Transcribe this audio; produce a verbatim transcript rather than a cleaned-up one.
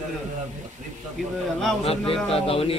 ಇದು ಎಲ್ಲ ಔಷಧ. ದವನಿ.